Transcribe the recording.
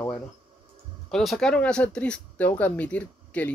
Bueno. Cuando sacaron a esa actriz, tengo que admitir que el